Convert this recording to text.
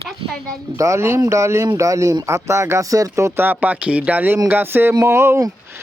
ডালিম ডালিম ডালিম, আতা গাছের তোতা পাখি, ডালিম গাছে মৌ।